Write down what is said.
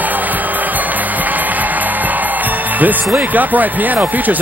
This sleek upright piano features